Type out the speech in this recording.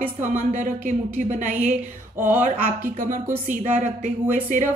Thumb अंदर रख के मुट्ठी बनाइए और आपकी कमर को सीधा रखते हुए सिर्फ।